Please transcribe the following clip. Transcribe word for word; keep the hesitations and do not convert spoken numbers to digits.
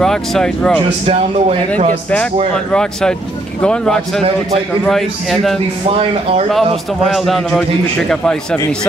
Rockside Road. Just down the way across and then get back the square. On Rockside, go on Rockside Road, take a right, and then fine art almost a mile down the road you can pick up I seventy-seven.